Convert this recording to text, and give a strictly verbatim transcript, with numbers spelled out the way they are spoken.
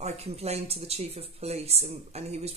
I complained to the chief of police, and, and he was